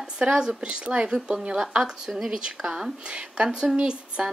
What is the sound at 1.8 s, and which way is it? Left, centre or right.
A woman's voice, centre.